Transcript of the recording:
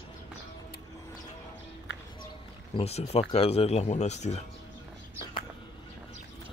Nu se fac cazări la mănăstire.